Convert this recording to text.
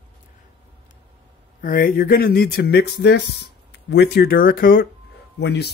All right, you're going to need to mix this with your Duracoat when you